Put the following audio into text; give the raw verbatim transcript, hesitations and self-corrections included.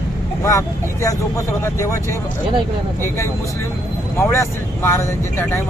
मग इतिहास जोपासत होता तेव्हाचे जे काही मुस्लिम मावळे असतील महाराजांचे त्या टाइम.